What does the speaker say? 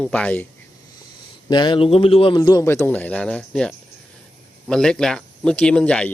ไป นะลุงก็ไม่รู้ว่ามันร่วงไปตรงไหนแล้วนะเนี่ย มันเล็กแล้วเมื่อกี้มันใหญ่